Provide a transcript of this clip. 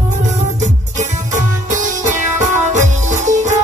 (no speech)